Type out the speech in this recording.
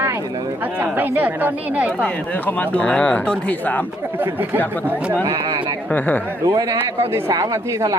เอาจับไปเนอะต้นนี้เนอะปอก เดินเข้ามาดูนะต้นที่สาม จากประตูเข้ามา ดูไว้นะฮะต้นที่สามวันที่เท่าไหร่